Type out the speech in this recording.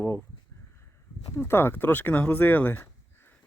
Ну так, трошки нагрузили.